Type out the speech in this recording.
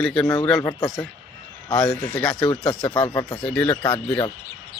কেমন উড়াল ফাটতাছে আর যেতেছে গাছে উঠতেছে, ফাল ফাটতাছে। এটি হলো কাঠ বিড়াল।